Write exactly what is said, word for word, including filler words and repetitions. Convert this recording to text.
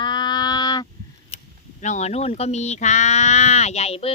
หน่อนู่นก็มีค่ะ ใหญ่เบ้อ